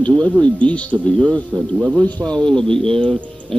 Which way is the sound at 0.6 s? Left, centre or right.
Left.